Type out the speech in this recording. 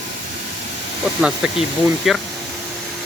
От у нас такий бункер.